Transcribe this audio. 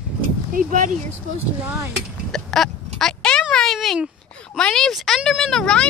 Hey, buddy, you're supposed to rhyme. I am rhyming. My name's Enderman the Rhyme.